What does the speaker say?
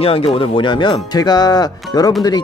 중요한 게 오늘 뭐냐면, 제가 여러분들이